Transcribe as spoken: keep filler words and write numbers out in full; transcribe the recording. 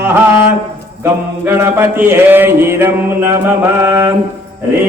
గం గణపతియే ఇదం నమః.